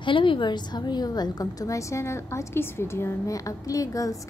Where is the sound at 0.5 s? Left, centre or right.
Left.